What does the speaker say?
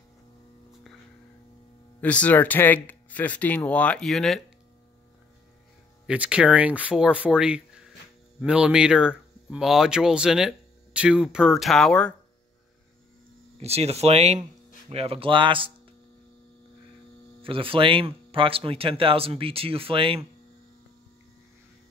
This is our TEG 15 watt unit. It's carrying 4 40 millimeter modules in it, 2 per tower. You can see the flame. We have a glass for the flame, approximately 10,000 BTU flame.